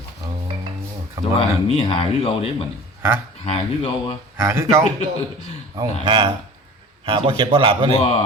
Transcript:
โอ้คำ แต่ว่า นวณ มีหาคือเก่าเด้บัดนี้ ฮะ หาคือเก่าวะ หาคือเก่าเอ้าหาบ่เข็ดบ่หลับวะนี่ บ่